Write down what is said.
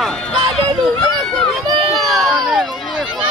¡Ganelo viejo nomás!